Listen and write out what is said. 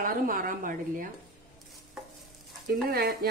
Colour മാറാൻ പാടില്ല. ഇന്ന്.